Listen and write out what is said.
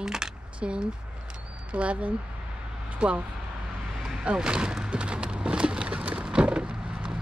10, 11, 12. Oh.